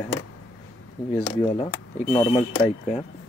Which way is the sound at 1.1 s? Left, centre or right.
Left.